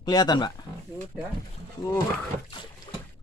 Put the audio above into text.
Kelihatan, Pak? Sudah.